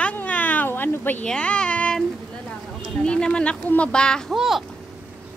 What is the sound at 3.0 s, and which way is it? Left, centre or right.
Speech, centre.